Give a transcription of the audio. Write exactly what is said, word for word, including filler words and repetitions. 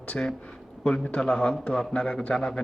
হচ্ছে কলমিতলা হল। তো আপনারা জানাবেন।